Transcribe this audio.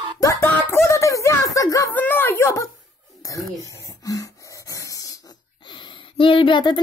Да ты откуда ты взялся, говно, ёба... Миша. Не, ребят, это